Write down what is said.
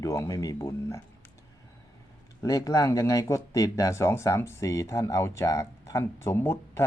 ดวงไม่มีบุญนะ เลขล่างยังไงก็ติดนะ2 3 4ท่านเอาจากท่านสมมุติท่าน